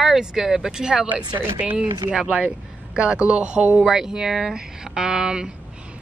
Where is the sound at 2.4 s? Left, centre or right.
Right.